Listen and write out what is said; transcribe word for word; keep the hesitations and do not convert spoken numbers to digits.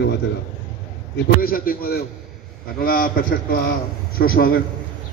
Batera. Inprobisatu ingo dugu, ba nola perfektoa sosoa den.